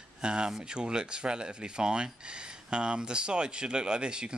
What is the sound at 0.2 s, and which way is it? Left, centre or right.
Speech, right.